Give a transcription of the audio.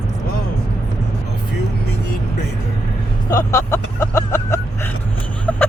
Wow. A few minutes later.